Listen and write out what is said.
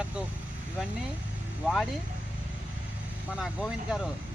ఇవన్నీ వాడి మన గోవింద్ గారు.